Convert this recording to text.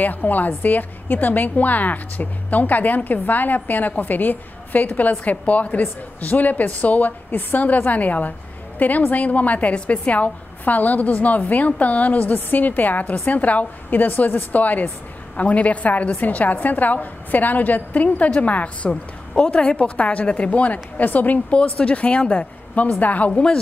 Com o lazer e também com a arte. Então, um caderno que vale a pena conferir, feito pelas repórteres Júlia Pessoa e Sandra Zanella. Teremos ainda uma matéria especial falando dos 90 anos do Cine Teatro Central e das suas histórias. O aniversário do Cine Teatro Central será no dia 30 de março. Outra reportagem da Tribuna é sobre imposto de renda. Vamos dar algumas